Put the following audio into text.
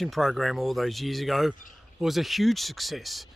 Program all those years ago was a huge success.